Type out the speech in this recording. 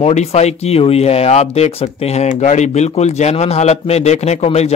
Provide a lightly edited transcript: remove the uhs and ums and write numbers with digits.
Modify की हुई है। आप देख सकते हैं गाड़ी बिल्कुल जेन्युइन हालत में देखने को मिल।